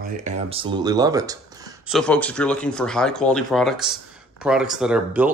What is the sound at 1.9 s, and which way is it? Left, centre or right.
Speech, centre.